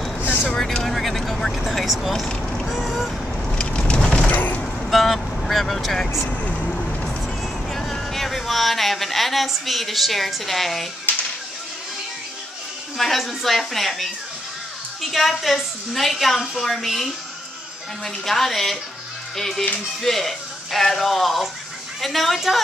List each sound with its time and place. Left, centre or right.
0.8 s vehicle: centre
2.2 s vehicle: centre
2.7 s a woman's voice: centre
3.5 s vehicle: left
4.3 s a sound: left
4.8 s speech: centre
6.3 s speech: left
6.7 s a sound: centre
7.7 s speech: centre
12.9 s a woman's voice: centre